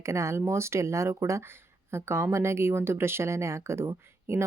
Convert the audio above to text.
ಯಾಕೆಂದರೆ ಆಲ್ಮೋಸ್ಟ್ ಎಲ್ಲರೂ ಕೂಡ ಕಾಮನ್ನಾಗಿ ಈ ಒಂದು ಬ್ರಷಲ್ಲೇ ಹಾಕೋದು. ಇನ್ನು.